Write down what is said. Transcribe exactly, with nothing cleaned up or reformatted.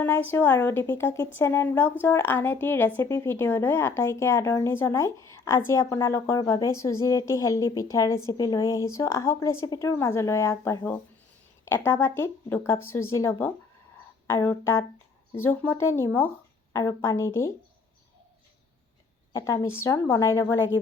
জনাইছোঁ আৰু Deepika kitchen and ব্লগছৰ আন এটি ৰেচিপি ভিডিঅ'লৈ আটাইকে আদৰণি জনাই আজি আপোনালোকৰ বাবে চুজিৰ এটি হেল্ডি পিঠাৰ ৰেচিপি লৈ আহিছোঁ। আহক, ৰেচিপিটোৰ মাজলৈ আগবাঢ়োঁ। এটা বাতিত দুকাপ চুজি ল'ব আৰু তাত জোখমতে নিমখ আৰু পানী দি এটা মিশ্ৰণ বনাই ল'ব লাগিব।